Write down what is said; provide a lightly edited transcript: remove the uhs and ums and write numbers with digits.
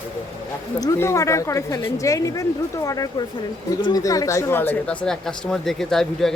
দ্রুত অর্ডার করে ফেলেন, যেই নেবেন দ্রুত অর্ডার করে ফেলেন। প্রচুর এগুলো নিতে গেলে তাই করা কালেকশন আছে। লাগে। তাছাড়া এক কাস্টমার দেখে যায় ভিডিও।